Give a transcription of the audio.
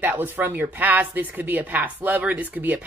That was from your past. This could be a past lover. This could be a